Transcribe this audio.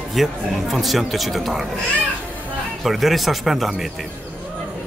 Jetë në funksion të qytetarëve. Përderisa Shpend Ahmeti.